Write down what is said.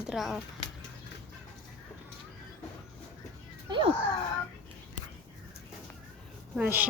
Dra. Ayo. Na siya.